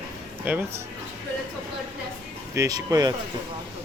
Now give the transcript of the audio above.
Evet. Böyle toplar plastik. Değişik bayağı tipi.